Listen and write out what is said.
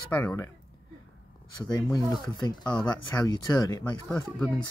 Spanner on it. So then when you look and think, oh, that's how you turn it, it makes perfect blooming